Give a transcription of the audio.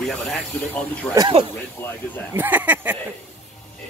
We have an accident on the track. The red flag is out.